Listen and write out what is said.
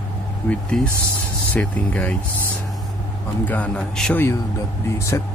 With this setting guys, I'm gonna show you that the set.